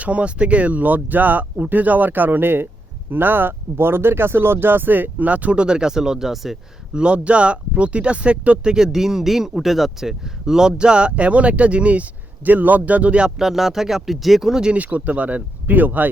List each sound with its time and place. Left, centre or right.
0.0 s speech: right; by 6.6 s centre
6.9 s speech: right
8.7 s speech: centre
13.4 s speech: centre
14.8 s speech: right